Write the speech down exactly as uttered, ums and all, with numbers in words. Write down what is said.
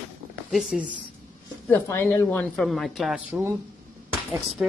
This is the final one from my classroom experiment.